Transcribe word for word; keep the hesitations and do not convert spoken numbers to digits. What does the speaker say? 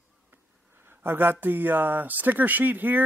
I've got the uh, sticker sheet here.